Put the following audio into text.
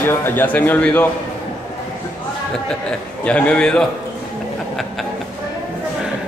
Ya se me olvidó. Ya se me olvidó.